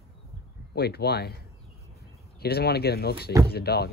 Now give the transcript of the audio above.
Wait, why? He doesn't want to get a milkshake, he's a dog.